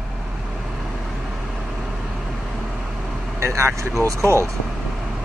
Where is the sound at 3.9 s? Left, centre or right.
Right.